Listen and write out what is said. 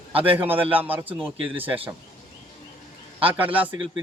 അദ്ദേഹം അതെല്ലാം മറിച്ചു നോക്കിയതിന് ശേഷം ആ കടലാസുകൾ.